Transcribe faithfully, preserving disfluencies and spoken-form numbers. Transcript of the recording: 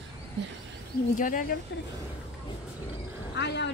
Yo, yo, yo, Ah, ya.